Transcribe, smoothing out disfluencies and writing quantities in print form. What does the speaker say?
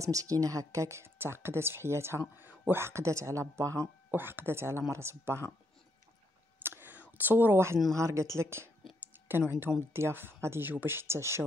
مسكينه هكاك تعقدت في حياتها وحقدت على باها وحقدت على مرات باها. تصوروا واحد النهار قالت لك كانوا عندهم الضياف غادي يجيو باش يتعشاو.